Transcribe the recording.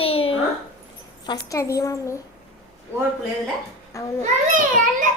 First అది mummy. ఓర్పు లేదులే. అవును.